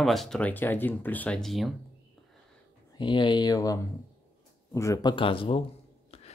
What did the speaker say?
Новостройки 1+1. Я ее вам уже показывал.